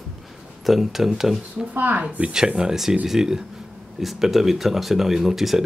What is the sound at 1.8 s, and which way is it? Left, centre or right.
Speech, right.